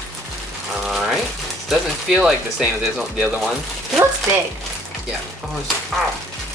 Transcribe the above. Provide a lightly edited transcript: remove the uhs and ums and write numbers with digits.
All right. This doesn't feel like the same as the other one. It looks big. Yeah. Oh, it's, ah.